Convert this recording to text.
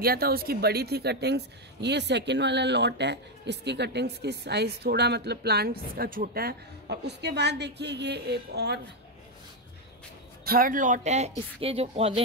दिया था, उसकी बड़ी थी कटिंग्स। ये सेकंड वाला लॉट है, इसकी कटिंग्स की साइज़ थोड़ा मतलब प्लांट्स का छोटा है। और उसके बाद देखिए ये एक और थर्ड लॉट है, इसके जो पौधे।